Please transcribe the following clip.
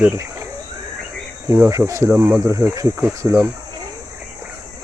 ইমাম সাহেব ছিলাম, মাদ্রাসার শিক্ষক ছিলাম।